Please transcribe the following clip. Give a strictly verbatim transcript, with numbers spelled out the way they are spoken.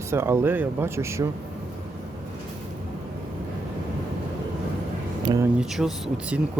Але я бачу, що нічого з оцінкою.